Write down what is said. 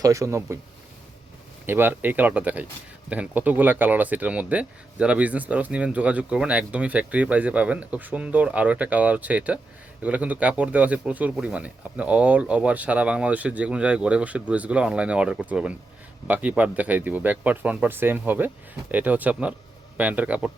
690। এবার এই কালারটা দেখাই। দেখেন কতগুলা কালার আছে এটার মধ্যে। যারা বিজনেস পারপাস নেবেন যোগাযোগ করবেন, একদমই ফ্যাক্টরি প্রাইসে পাবেন। খুব সুন্দর আরও একটা কালার হচ্ছে এটা। এগুলো কিন্তু কাপড় দেওয়া আছে প্রচুর পরিমাণে। আপনি অল ওভার সারা বাংলাদেশের যে কোনো জায়গায় ঘরে বসে ড্রেসগুলো অনলাইনে অর্ডার করতে পারবেন। বাকি পার্ট দেখাই দিব, back part front part same হবে। এটা হচ্ছে আপনার প্যান্টের কাপড়।